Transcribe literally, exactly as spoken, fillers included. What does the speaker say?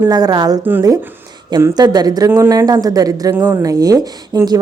లాగా రాలుతుంది. ఎంత దరిద్రంగా ఉన్నాయంటే అంత దరిద్రంగా ఉన్నాయి. ఇంక.